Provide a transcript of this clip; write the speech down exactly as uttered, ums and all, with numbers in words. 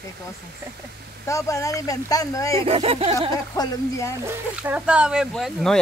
Qué cosas. Todo por andar inventando ella con su café colombiano. Pero estaba bien bueno. No.